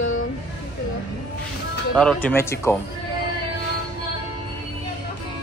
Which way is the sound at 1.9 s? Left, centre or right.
Centre.